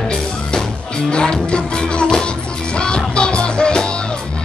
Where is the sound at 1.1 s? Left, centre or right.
Left.